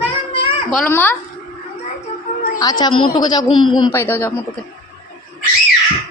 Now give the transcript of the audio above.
বলো মা। আচ্ছা, মোটুকে যাও, ঘুম ঘুম পাই দাও, যাও মোটুকে।